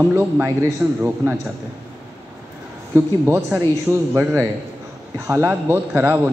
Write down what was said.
हम लोग माइग्रेशन रोकना चाहते हैं क्योंकि बहुत सारे इश्यूज बढ़ रहे हैं, हालात बहुत ख़राब होने।